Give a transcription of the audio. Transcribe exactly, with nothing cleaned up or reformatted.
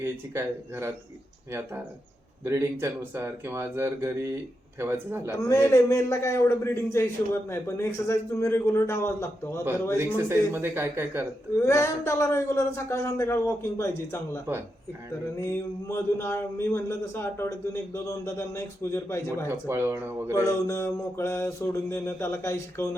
घ्यायची काय घरात, म्हणजे आता ब्रिडिंगच्या नुसार किंवा जर घरी ठेवायचं झालं आता? मेल आहे, मेलला काय एवढं ब्रिडिंगच्या हिशोबात नाही, पण एक्सरसाइज तुम्ही रेग्युलर ठेवावाच लागतो. अदरवाईज एक्सरसाइज मध्ये काय काय करत? व्यायाम त्याला रेग्युलर सकाळ संध्याकाळ वॉकिंग पाहिजे चांगला बर एकतर. आणि मधून आ- मी म्हणलं तसं आठवड्यातून एकदा दोनदा त्यांना एक्सपोजर पाहिजे मोठं बाहेरचं. पळवणं वगैरे. पळवणं, मोकळं सोडून देणं, त्याला काही शिकवणं.